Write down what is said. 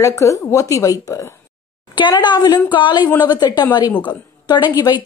வழக்கு ஒத்திவைப்பு. கனடாவிலும் காலை உணவு திட்டம் அறிமுகம். தொடங்கி வைத்த.